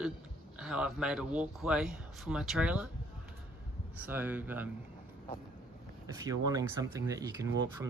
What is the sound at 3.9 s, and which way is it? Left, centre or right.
Speech, centre.